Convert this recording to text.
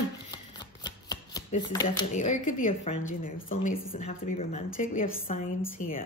This is definitely, or it could be a friend, you know. Soulmates doesn't have to be romantic. We have signs here.